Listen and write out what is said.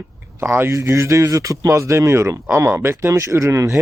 %100'ü tutmaz demiyorum ama beklemiş ürünün.